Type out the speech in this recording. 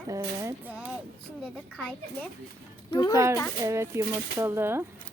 Evet. Ve içinde de kalpli Yukarı, yumurta. Evet, yumurtalı.